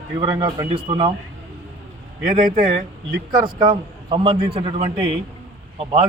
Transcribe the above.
తీవ్రంగా ఖండిస్తున్నాం. ఏదైతే లిక్కర్ స్కామ్ సంబంధించినటువంటి.